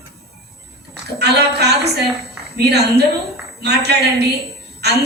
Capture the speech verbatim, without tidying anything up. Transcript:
అలా కాదు సార్, మీరు అందరూ మాట్లాడండి.